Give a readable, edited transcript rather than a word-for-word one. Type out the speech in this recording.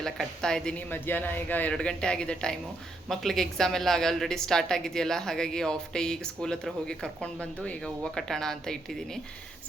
ಎಲ್ಲ ಕಟ್ತಾ ಇದ್ದೀನಿ. ಮಧ್ಯಾಹ್ನ ಈಗ 2 ಗಂಟೆ ಆಗಿದೆ ಟೈಮು. ಮಕ್ಳಿಗೆ ಎಕ್ಸಾಮ್ ಎಲ್ಲ ಆಲ್ರೆಡಿ ಸ್ಟಾರ್ಟ್ ಆಗಿದೆಯಲ್ಲ, ಹಾಗಾಗಿ ಆಫ್ ಡೇ. ಈಗ ಸ್ಕೂಲ್ ಹತ್ರ ಹೋಗಿ ಕರ್ಕೊಂಡು ಬಂದು ಈಗ ಹೂವು ಕಟ್ಟೋಣ ಅಂತ ಇಟ್ಟಿದ್ದೀನಿ.